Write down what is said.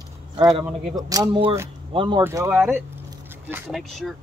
All right, I'm gonna give it one more go at it, just to make sure.